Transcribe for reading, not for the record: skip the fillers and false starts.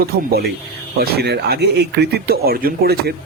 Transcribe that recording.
প্রথম বলেই। অশ্বিনের আগে এই কৃতিত্ব অর্জন করেছে।